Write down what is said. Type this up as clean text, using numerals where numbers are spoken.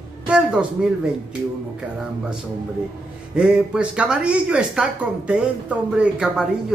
Del 2021, carambas, hombre. Pues Camarillo está contento, hombre, Camarillo.